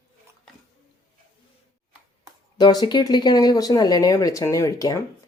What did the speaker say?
ദോശയ്ക്ക് ഇഡ്ഡലിക്കാണെങ്കിൽ കുറച്ച് നല്ലെണ്ണയോ വെളിച്ചെണ്ണയോ ഒഴിക്കാം.